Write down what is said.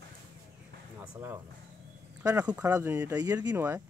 না চালায় ভালো। কারণ খুব খারাপ জিনিস এটা, ইয়ার্কি নয়।